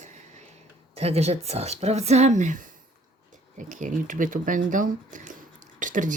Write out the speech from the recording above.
Także co? Sprawdzamy. Jakie liczby tu będą? 40.